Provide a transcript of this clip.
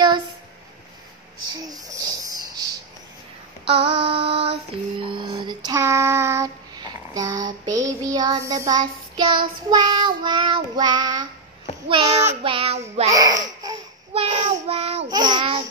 All through the town. The baby on the bus goes wow, wow, wow, wow, wow, wow, wow, wow, wow.